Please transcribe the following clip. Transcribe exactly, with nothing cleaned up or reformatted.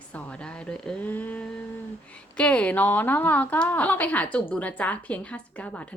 สอได้ด้วยเออ เก๋เนาะน่ารักก็ลองไปหาจุ่มดูนะจ๊ะ เพียง ห้าสิบเก้า บาทเท่า